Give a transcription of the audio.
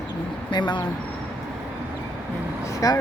May mga yan.